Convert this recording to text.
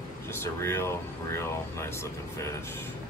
Just a real, real nice looking fish.